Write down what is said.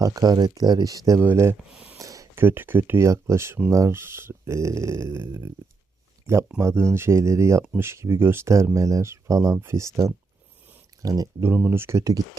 Hakaretler, işte böyle kötü kötü yaklaşımlar, yapmadığın şeyleri yapmış gibi göstermeler falan fistan. Hani durumunuz kötü gitti.